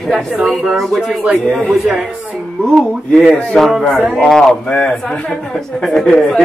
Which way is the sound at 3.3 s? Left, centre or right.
Left.